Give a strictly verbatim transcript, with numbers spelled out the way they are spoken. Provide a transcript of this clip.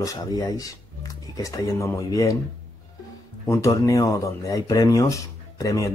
Lo sabíais y que está yendo muy bien. Un torneo donde hay premios, premios.